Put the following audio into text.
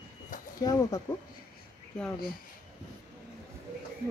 क्या हुआ काकू, क्या हो गया?